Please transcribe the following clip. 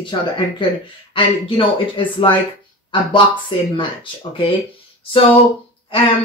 Each other and you know, it is like a boxing match, okay? So